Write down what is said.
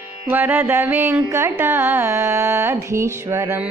Varada Venkatadheeshwaram.